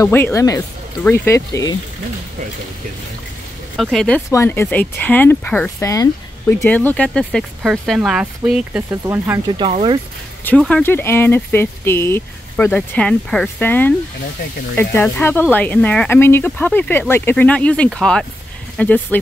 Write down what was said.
The weight limit is 350. Okay, this one is a 10 person. We did look at the 6 person last week. This is $100. $250 for the 10 person. And I think in reality, it does have a light in there. I mean, you could probably fit, like, if you're not using cots and just sleep.